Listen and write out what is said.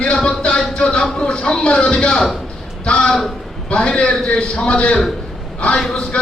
নিরাপত্তা, ইজ্জত, আবরু, সম্মানের অধিকার, তার বাহিরের যে সমাজের আয় রোজগার।